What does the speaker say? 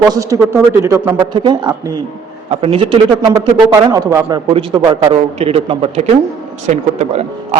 প্রসেসটি করতে হবে টেলিটক নাম্বার থেকে। আপনি আপনার নিজের টেলিটক নাম্বার থেকেও পারেন অথবা আপনার পরিচিত বা কারো টেলিটক নাম্বার থেকেও সেন্ড করতে পারেন।